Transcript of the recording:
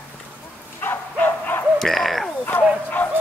Ja.